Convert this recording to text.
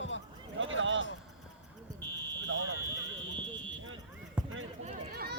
여기 나와. 여기 나오라고.